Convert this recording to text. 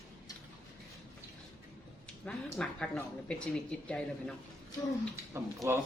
มักมักผักหนอกเนี่ยเป็นชีวิตจิตใจเลยพี่น้อง ตำครัว